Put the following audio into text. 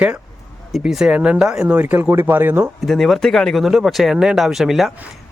ഈ പീസ് എണ്ണണ്ട എന്ന് ഒരിക്കൽ കൂടി പറയുന്നു. ഇത് നിവർത്തി കാണിക്കുന്നുണ്ട്, പക്ഷേ എണ്ണേണ്ട ആവശ്യമില്ല.